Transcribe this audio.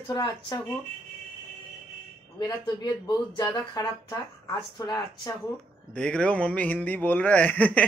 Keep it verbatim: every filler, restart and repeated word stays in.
थोड़ा अच्छा हूँ। मेरा तबीयत बहुत ज्यादा खराब था, आज थोड़ा अच्छा हूँ। देख रहे हो, मम्मी हिंदी बोल रहा है।